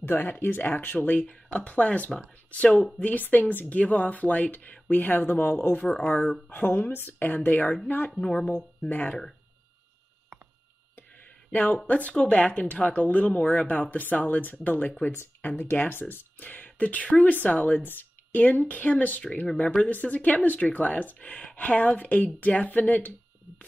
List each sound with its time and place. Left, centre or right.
0.0 s speech: left
1.2 s speech: left
8.2 s speech: centre
11.5 s speech: left
11.9 s speech: left